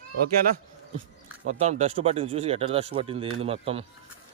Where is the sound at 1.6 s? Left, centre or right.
Right.